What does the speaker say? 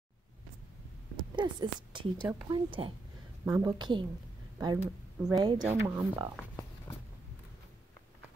This is Tito Puente, Mambo King, by Rey del Mambo.